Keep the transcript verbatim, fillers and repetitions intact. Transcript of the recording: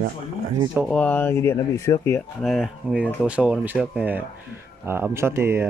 Đó, chỗ cái điện nó bị xước kia, đây, cái tô xô nó bị xước này, à, âm suất thì.